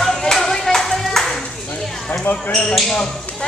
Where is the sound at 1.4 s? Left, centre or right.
Left.